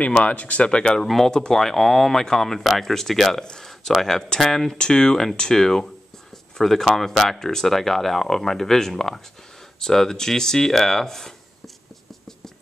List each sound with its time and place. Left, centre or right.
0.2 s speech: left
1.0 s speech: centre